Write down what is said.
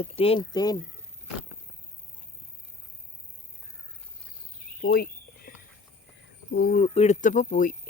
തേൻ തേൻ പോയി, എടുത്തപ്പോൾ പോയി.